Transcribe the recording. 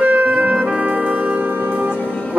(no speech)